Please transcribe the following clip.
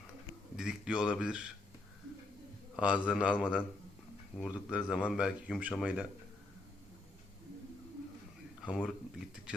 Didikliyor olabilir. Ağızlarını almadan vurdukları zaman belki yumuşamayla hamur gittikçe